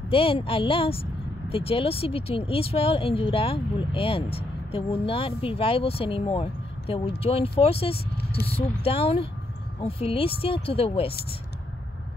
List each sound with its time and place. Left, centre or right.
0.1 s speech: left